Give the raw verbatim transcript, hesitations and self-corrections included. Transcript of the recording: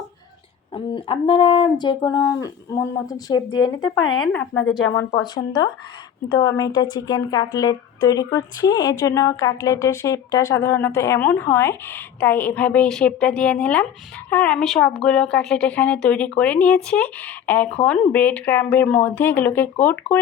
আপনারা যে কোনো মন মতন শেপ দিয়ে নিতে পারেন, আপনাদের যেমন পছন্দ। তো আমি এটা চিকেন কাটলেট তৈরি করছি, এর জন্য কাটলেটের শেপটা সাধারণত এমন হয়, তাই এভাবে এই শেপটা দিয়ে নিলাম। আর আমি সবগুলো কাটলেট এখানে তৈরি করে নিয়েছি। এখন ব্রেড ক্রাম্বের মধ্যে এগুলোকে কোট করে।